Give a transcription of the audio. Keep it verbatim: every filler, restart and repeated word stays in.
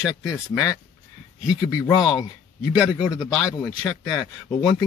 Check this, Matt. He could be wrong. You better go to the Bible and check that. But one thing